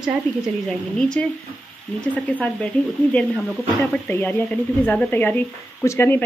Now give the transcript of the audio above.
चाय पी के चली जाएंगी नीचे, नीचे सबके साथ बैठी। उतनी देर में हम लोग को फटाफट तैयारियां करनी, क्योंकि ज़्यादा तैयारी कुछ करनी।